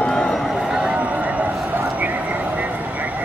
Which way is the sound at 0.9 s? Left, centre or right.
Right.